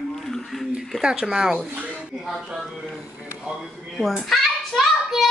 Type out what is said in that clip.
Get out your mouth. What? Hot chocolate.